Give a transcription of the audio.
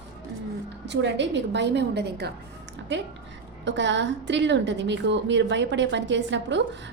చూడండి, మీకు భయమే ఉండదు ఇంకా. ఓకే, ఒక థ్రిల్ ఉంటుంది మీకు. మీరు భయపడే పని చేసినప్పుడు.